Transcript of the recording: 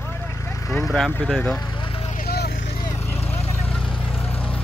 Full ramp ಇದೆ ಇದು.